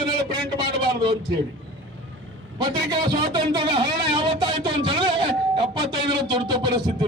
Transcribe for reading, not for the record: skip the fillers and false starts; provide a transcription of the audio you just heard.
Print ಮಾಡಬಾರದು ಅಂತ ಹೇಳಿ. ಪತ್ರಿಕಾ ಸ್ವಾತಂತ್ರ್ಯದ ಹರಣ ಯಾವತ್ತಾಯ್ತು ಅಂತ ಹೇಳಿದ್ರೆ 75ರ ತುರ್ತು ಪರಿಸ್ಥಿತಿ.